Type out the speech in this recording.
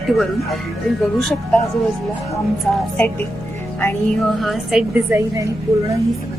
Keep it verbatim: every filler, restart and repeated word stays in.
वरून तुम्ही बघू शकता, आजूबाजूला हा आमचा सेट आहे आणि हा सेट डिझाईन आणि पूर्ण ही.